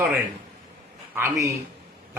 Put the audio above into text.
করেন, আমি।